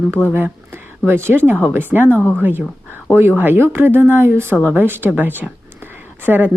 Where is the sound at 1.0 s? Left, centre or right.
Right.